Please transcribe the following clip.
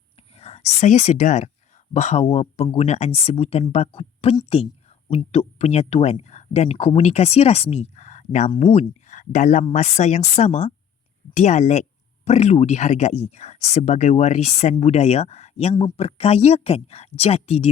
Saya sedar bahawa penggunaan sebutan baku penting untuk penyatuan dan komunikasi rasmi. Namun, dalam masa yang sama, dialek perlu dihargai sebagai warisan budaya yang memperkayakan jati diri.